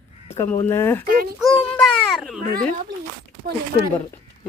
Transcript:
വെക്കാൻ പോകുന്ന നമ്മുടെ ഒരു കുക്കുംബർ.